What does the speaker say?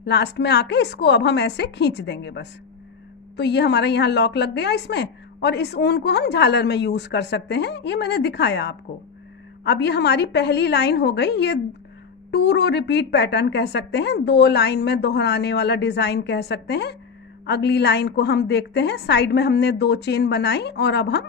Last में आके इसको अब हम ऐसे खींच देंगे बस। तो ये हमारा यहाँ लॉक लग गया इसमें, और इस ऊन को हम झालर में यूज़ कर सकते हैं, ये मैंने दिखाया आपको। अब ये हमारी पहली लाइन हो गई। ये 2 रो रिपीट पैटर्न कह सकते हैं, 2 लाइन में दोहराने वाला डिज़ाइन कह सकते हैं। अगली लाइन को हम देखते हैं। साइड में हमने 2 चेन बनाई और अब हम